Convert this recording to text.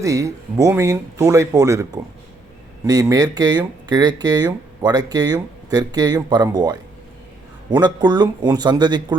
பூமியின் தூளைப் போலிருக்கும். நீ மேற்கேயும் கிழக்கேயும் வடக்கேயும் தெற்கேயும் பரம்புவாய். உனக்குள்ளும் உன் சந்ததிக்குள்ளும்.